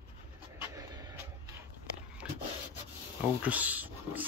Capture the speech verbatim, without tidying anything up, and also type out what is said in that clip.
I'll just